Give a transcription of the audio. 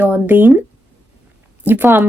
Один. І вам.